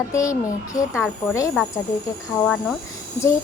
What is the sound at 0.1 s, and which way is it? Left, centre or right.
A child's voice, centre.